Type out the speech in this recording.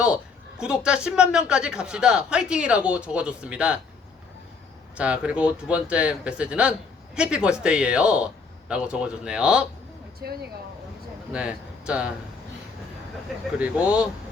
구독자 10만 명까지 갑시다. 화이팅이라고 적어줬습니다. 자, 그리고 두 번째 메시지는 Happy birthday예요 라고 적어줬네요. 재현이가 언제? 네, 자, 그리고.